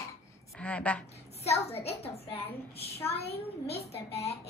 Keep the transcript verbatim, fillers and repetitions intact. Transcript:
Hai ba. So the little friend showing Mister Bear.